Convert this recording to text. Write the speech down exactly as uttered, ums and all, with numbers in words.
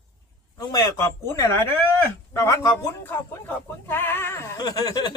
น้องแม่ขอบคุณหลายๆเด้อตะวันขอบคุณ ขอบคุณขอบคุณค่ะ